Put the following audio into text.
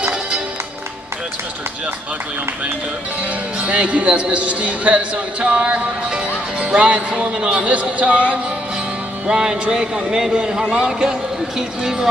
That's Mr. Jeff Buckley on the banjo. Thank you. That's Mr. Steve Pettis on guitar, Brian Foreman on this guitar, Brian Drake on the mandolin and harmonica, and Keith Weaver